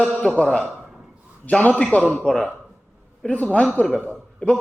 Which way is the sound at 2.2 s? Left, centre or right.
Centre.